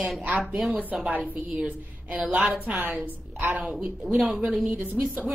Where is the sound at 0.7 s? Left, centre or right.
Right.